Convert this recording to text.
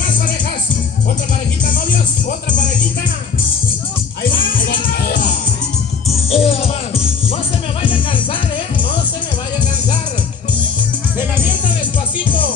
Más parejas, otra parejita, novios, otra parejita. Ahí va, ahí va. No se me vaya a cansar, ¿eh? No se me vaya a cansar. Se me avienta despacito.